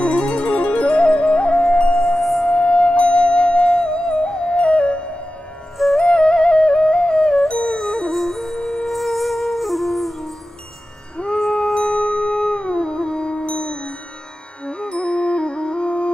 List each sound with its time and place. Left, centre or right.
0.2 s music: left
2.0 s singing bowl: centre
2.4 s music: left
7.2 s music: centre
11.3 s howl: centre
11.9 s music: left